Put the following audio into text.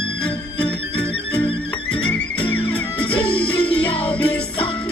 Tüm dünya bir sahne.